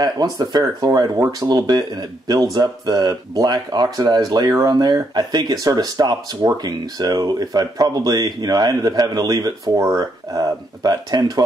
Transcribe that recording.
Once the ferric chloride works a little bit and it builds up the black oxidized layer on there, I think it sort of stops working. So if I probably, you know, I ended up having to leave it for about 10-12